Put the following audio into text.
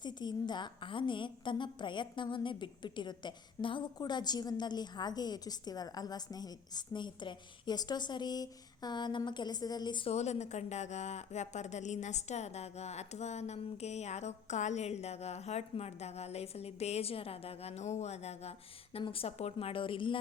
ಪರಿಸ್ಥಿತಿಯಿಂದ ಆನೆ ತನ್ನ ಪ್ರಯತ್ನವನ್ನೇ ಬಿಟ್ಬಿಟ್ಟಿರುತ್ತೆ. ನಾವು ಕೂಡ ಜೀವನದಲ್ಲಿ ಹಾಗೆ ಯೋಚಿಸ್ತೀವಿ ಅಲ್ವಾ ಸ್ನೇಹಿತರೆ? ಎಷ್ಟೋ ಸಾರಿ ನಮ್ಮ ಕೆಲಸದಲ್ಲಿ ಸೋಲನ್ನು ಕಂಡಾಗ, ವ್ಯಾಪಾರದಲ್ಲಿ ನಷ್ಟ ಆದಾಗ, ಅಥವಾ ನಮಗೆ ಯಾರೋ ಕಾಲು ಎಳೆದಾಗ, ಹರ್ಟ್ ಮಾಡಿದಾಗ, ಲೈಫಲ್ಲಿ ಬೇಜಾರಾದಾಗ, ನೋವಾದಾಗ, ನಮಗೆ ಸಪೋರ್ಟ್ ಮಾಡೋರಿಲ್ಲ.